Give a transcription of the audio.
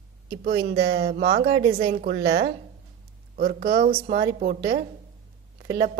இப்போ இந்த மாங்காய் டிசைனுக்குள்ளே ஒரு கர்வ்ஸ் மாதிரி போட்டு ஃபில்லப்.